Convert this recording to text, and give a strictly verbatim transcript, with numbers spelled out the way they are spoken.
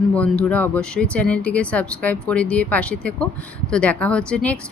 বন্ধুরা অবশ্যই চ্যানেলটিকে সাবস্ক্রাইব করে দিয়ে পাশে থেকো। তো দেখা হচ্ছে নেক্সট।